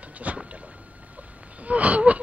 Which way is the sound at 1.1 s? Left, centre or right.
Right.